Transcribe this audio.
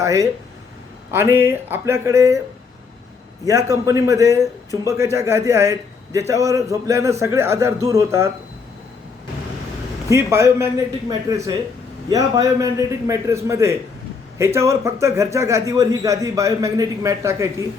आहे. आणि आपल्याकडे या कंपनीमध्ये चुंबकाच्या गादी आहेत, ज्याच्यावर झोपल्यानं सगळे आजार दूर होतात. ही बायोमॅग्नेटिक मॅट्रेस आहे. या बायोमॅग्नेटिक मॅट्रेसमध्ये ह्याच्यावर फक्त घरच्या गादीवर ही गादी बायोमॅग्नेटिक मॅट टाकायची.